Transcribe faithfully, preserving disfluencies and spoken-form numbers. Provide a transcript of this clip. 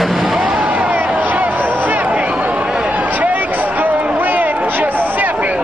Giuseppe takes the win. Giuseppe.